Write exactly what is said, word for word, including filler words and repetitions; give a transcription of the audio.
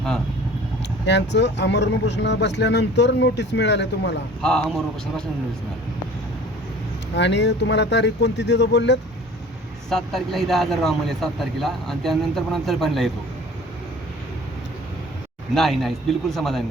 हां. यांचं आमरण उपोषणाला बसल्यानंतर नोटीस मिळाले तुम्हाला? हा, अमर उपोषण बसल्यानंतर नोटीस मिळाली. आणि तुम्हाला तारीख कोणती देतो बोललेत? सात तारखेला इथं हजर राहा म्हणले सात तारखेला, आणि त्यानंतर पण आम्ही तळपाणीला येतो. नाही नाही, बिलकुल समाधान.